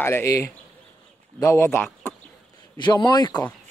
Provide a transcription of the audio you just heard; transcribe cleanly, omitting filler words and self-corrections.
على إيه؟ ده وضعك. جامايكا.